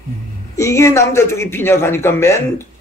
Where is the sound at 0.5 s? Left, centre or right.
Centre.